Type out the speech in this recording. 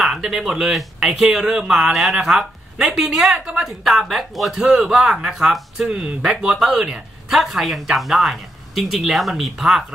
ามเต็มไปหมดเลย ไอเคเริ่มมาแล้วนะครับ ในปีนี้ก็มาถึงตา Blackwater บ้างนะครับ ซึ่ง Blackwater เนี่ย ถ้าใครยังจำได้เนี่ย จริง ๆ แล้วมันมีภาค